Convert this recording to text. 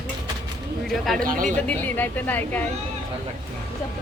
Video काढून दिली तर दिली, नाही तर नाही काय.